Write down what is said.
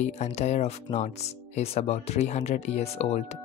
The Untier of Knots is about 300 years old.